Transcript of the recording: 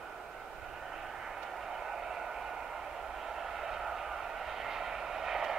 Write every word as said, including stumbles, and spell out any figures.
(no speech)